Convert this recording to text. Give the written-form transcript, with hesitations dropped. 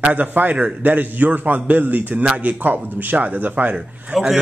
As a fighter, that is your responsibility to not get caught with them shots as a fighter. Okay.